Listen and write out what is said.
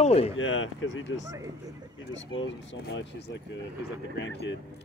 Really? Yeah, because he just spoils him so much. He's like the grandkid.